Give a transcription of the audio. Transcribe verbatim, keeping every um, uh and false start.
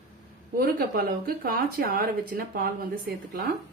ஒரு கப் அளவுக்கு காய்ச்சி ஆற வச்சுன பால் வந்து சேர்த்துக்கலாம்.